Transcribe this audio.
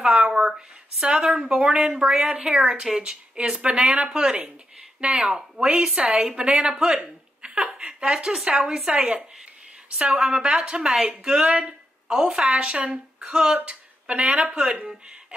Our Southern born and bred heritage is banana pudding. Now, we say banana pudding. That's just how we say it. So I'm about to make good, old-fashioned, cooked banana pudding.